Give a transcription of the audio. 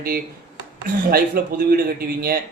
லைஃப்பில் புது வீடு கட்டுவீங்க.